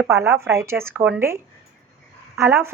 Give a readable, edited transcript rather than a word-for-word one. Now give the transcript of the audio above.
అలా ఫ్రై చేసుకోండి. అలా.